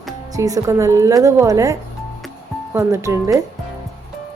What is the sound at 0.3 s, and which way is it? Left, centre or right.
A woman's voice, centre.